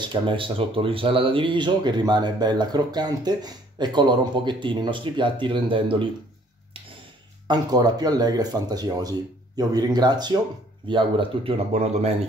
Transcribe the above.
Messa sotto l'insalata di riso che rimane bella croccante e colora un pochettino i nostri piatti rendendoli ancora più allegri e fantasiosi. Io vi ringrazio, vi auguro a tutti una buona domenica.